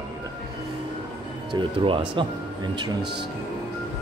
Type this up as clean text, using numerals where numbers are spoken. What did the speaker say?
제가 들어와서 entrance.